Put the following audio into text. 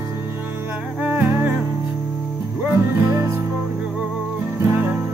In your life, what it is for your life.